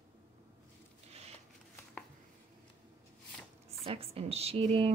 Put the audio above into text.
Sex and cheating.